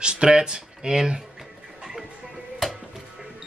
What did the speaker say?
Straight in.